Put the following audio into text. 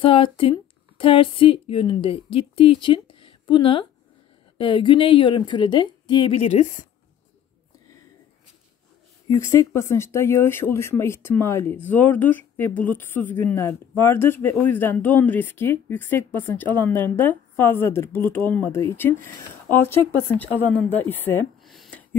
Saatin tersi yönünde gittiği için buna güney yarımkürede diyebiliriz. Yüksek basınçta yağış oluşma ihtimali zordur ve bulutsuz günler vardır ve o yüzden don riski yüksek basınç alanlarında fazladır bulut olmadığı için. Alçak basınç alanında ise